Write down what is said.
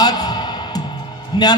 आज ज्ञान.